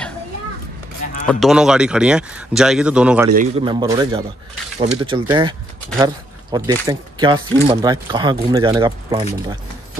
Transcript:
और दोनों गाड़ी खड़ी हैं, जाएगी तो दोनों गाड़ी जाएगी क्योंकि मेंबर हो रहे हैं ज़्यादा। तो अभी तो चलते हैं घर और देखते हैं क्या सीन बन रहा है, कहाँ घूमने जाने का प्लान बन रहा है।